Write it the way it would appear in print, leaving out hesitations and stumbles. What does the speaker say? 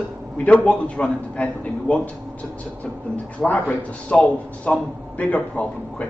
We don't want them to run independently. We want them to collaborate to solve some bigger problem quicker.